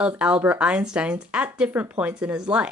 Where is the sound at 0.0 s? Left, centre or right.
Centre.